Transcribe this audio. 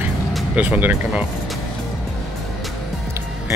This one didn't come out.